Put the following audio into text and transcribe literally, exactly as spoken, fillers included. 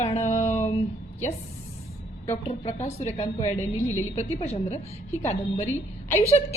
पण yes, doctor प्रकाश सूर्यकांत कोयाडे यांनी लिहिलेली प्रतिभाचंद्र ही कादंबरी आयुष्यात.